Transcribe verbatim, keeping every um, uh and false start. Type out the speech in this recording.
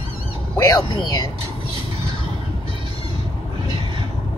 Well then.